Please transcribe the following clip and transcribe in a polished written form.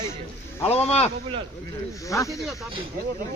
હાલો મામા.